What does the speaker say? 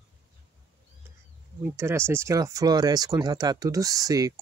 O interessante é que ela floresce quando já está tudo seco.